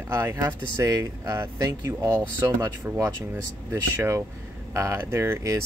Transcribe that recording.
I have to say thank you all so much for watching this show. There is